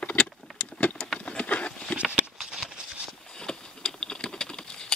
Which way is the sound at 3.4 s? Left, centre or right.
Left.